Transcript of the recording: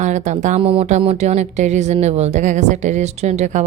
আর দামও মোটামুটি অনেকটাই রিজনেবল। দেখা গেছে একটা রেস্টুরেন্টে খাবার।